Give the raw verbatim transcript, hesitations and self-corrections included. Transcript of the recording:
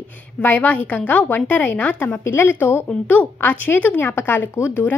వైవాహికంగా ఒంటరైన తమ పిల్లలతో ఉంటూ ఆ చేదు జ్ఞాపకాలకు దూరం.